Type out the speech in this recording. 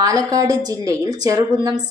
പാലക്കാട് ജില്ലയിൽ ചെറുകുന്നം.